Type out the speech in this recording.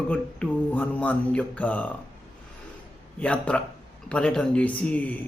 కొండగట్టు హనుమాన్ యొక్క యాత్ర పర్యటన చేసి.